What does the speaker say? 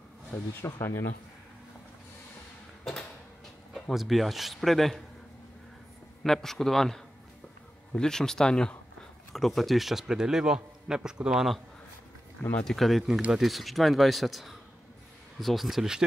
Odlično ohranjeno. Odbijač spredaj, nepoškodovan, v odličnem stanju, krov platišča spredaj levo, nepoškodovano, pnevmatika letnik 2022 z 8,4.